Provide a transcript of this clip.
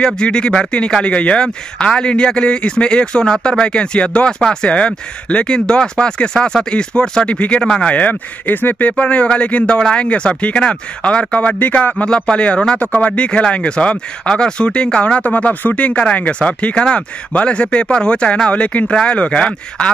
GD की भर्ती निकाली गई है। ऑल इंडिया के लिए इसमें 169 वैकेंसी है, 10 पास है, लेकिन 10 पास के साथ साथ स्पोर्ट्स सर्टिफिकेट मांगा है। इसमें पेपर नहीं होगा लेकिन दौड़ाएंगे सब, ठीक है ना। अगर कबड्डी का मतलब प्लेयर हो ना तो कबड्डी खिलाएंगे सब, अगर शूटिंग का हो ना तो मतलब शूटिंग कराएंगे सब, ठीक है ना। भले से पेपर हो चाहे ना हो लेकिन ट्रायल होगा।